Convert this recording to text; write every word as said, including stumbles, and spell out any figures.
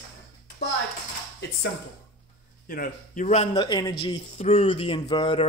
But it's simple. You know, you run the energy through the inverter.